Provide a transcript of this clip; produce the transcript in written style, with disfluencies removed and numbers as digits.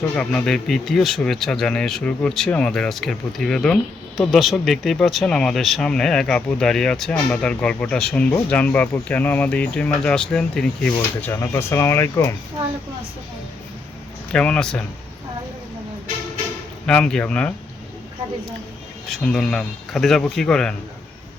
দর্শক, আপনাদের প্রীতি ও শুভেচ্ছা জানিয়ে শুরু করছি আমাদের আজকের প্রতিবেদন। তো দর্শক, দেখতেই পাচ্ছেন আমাদের সামনে এক আপু দাঁড়িয়ে আছে। আমরা তার গল্পটা শুনবো, জানবো আপু কেন আমাদের ইউটিউবের মাঝে আসলেন, তিনি কি বলতে চান। আপু, আসসালামু আলাইকুম। ওয়ালাইকুম আসসালাম। কেমন আছেন? আলহামদুলিল্লাহ ভালো। নাম কি আপনার? খাদিজা। সুন্দর নাম। খাদিজা আপু, কি করেন?